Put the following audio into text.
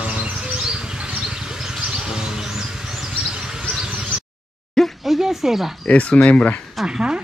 Ella es Eva. Es una hembra. Ajá.